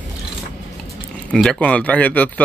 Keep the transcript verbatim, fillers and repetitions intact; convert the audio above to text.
Ya cuando el traje ya está.